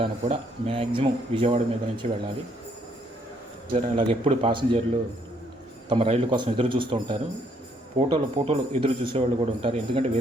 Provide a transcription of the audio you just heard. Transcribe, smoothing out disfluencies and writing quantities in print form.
కూడా మ్యాక్సిమం విజయవాడ మీద నుంచి వెళ్ళాలి. అలాగే ఎప్పుడు ప్యాసింజర్లు తమ రైలు కోసం ఎదురు చూస్తూ ఉంటారు. పూటలు పూటలు ఎదురు చూసేవాళ్ళు కూడా ఉంటారు. ఎందుకంటే.